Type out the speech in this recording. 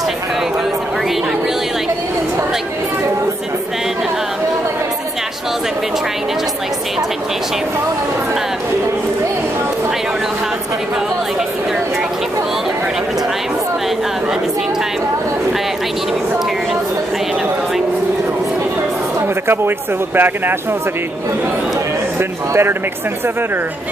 10K goes in Oregon, I really like since then, since nationals, I've been trying to just like stay in 10K shape. I don't know how it's going to go. Like, I think they're very capable of running the times, but at the same time, I need to be prepared if I end up going. And with a couple weeks to look back at nationals, have you been better to make sense of it, or?